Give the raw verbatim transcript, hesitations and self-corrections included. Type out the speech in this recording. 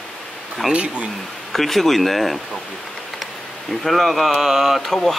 긁히고 있는. 긁히고 있네. 임펠라가 터보.